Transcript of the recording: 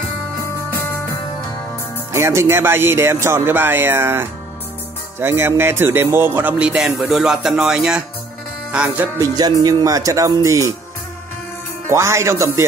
Anh em thích nghe bài gì để em chọn cái bài cho anh em nghe thử demo con âm ly đèn với đôi loa Tannoy nhá. Hàng rất bình dân nhưng mà chất âm thì quá hay trong tầm tiền.